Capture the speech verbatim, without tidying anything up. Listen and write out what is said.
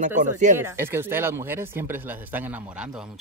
Estoy Conociendo. Soltera. Es que ustedes las mujeres siempre se las están enamorando, muchachos.